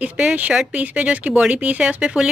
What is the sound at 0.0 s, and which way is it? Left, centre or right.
Speech, centre.